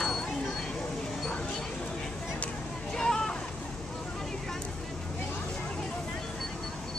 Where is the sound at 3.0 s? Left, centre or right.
Centre.